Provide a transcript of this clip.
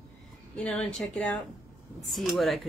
You know, and check it out and see what I could.